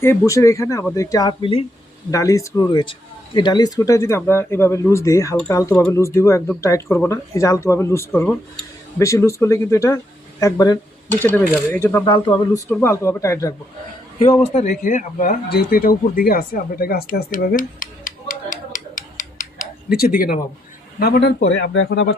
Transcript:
এই বুশের এখানে আমাদের একটি 8 মিলি ডালি স্ক্রু রয়েছে। এই ডালি স্ক্রুটা যদি আমরা এভাবে লুজ দিই, হালকা আলতোভাবে লুজ দিব, একদম টাইট করবো না, এই যে আলতোভাবে লুজ করব। বেশি লুজ করলে কিন্তু এটা একবারে নিচে নেমে যাবে, এই জন্য আমরা আলতোভাবে লুজ করবো, আলতোভাবে টাইট রাখবো। এই অবস্থা রেখে আমরা যেহেতু এটা উপর দিকে আছে, আমরা এটাকে আস্তে আস্তে এভাবে নিচের দিকে নামাবো। নামানোর পরে আমরা এখন আবার